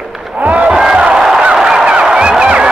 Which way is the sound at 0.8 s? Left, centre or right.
Centre.